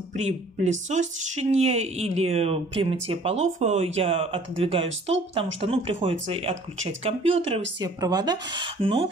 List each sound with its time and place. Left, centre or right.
0.2 s speech: right